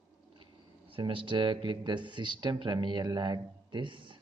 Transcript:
So must click the system from here like this.